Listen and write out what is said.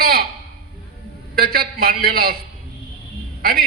त्याच्यात मांडलेला असतो. आणि.